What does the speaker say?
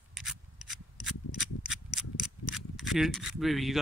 Baby, you got.